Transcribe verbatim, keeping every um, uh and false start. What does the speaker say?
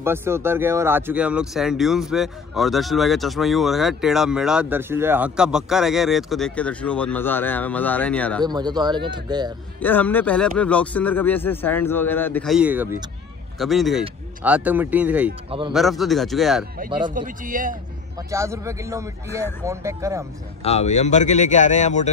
बस से उतर गए और आ चुके हैं हम लोग सैंड ड्यून्स पे। और दर्शल भाई का चश्मा यूं हो रखा है टेढ़ा मेढ़ा। दर्शल जो है हक्का बक्का रह गया रेत को देख के। दर्शल को बहुत मजा आ रहा है, हमें मजा आ रहा है नहीं आ रहा? मजा तो आया लेकिन थक गए यार। यार हमने पहले अपने ब्लॉग्स के अंदर कभी ऐसे सैंड्स वगैरह दिखाई है? कभी कभी नहीं दिखाई, आज तक मिट्टी नहीं दिखाई, बर्फ तो दिखा चुके यार। बर्फ भी चाहिए, पचास रुपए किलो मिट्टी है, कांटेक्ट करें हमसे। हाँ भाई हम भर के लेके आ रहे हैं।